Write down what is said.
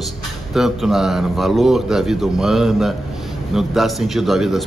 Tanto no valor da vida humana, no dar sentido à vida das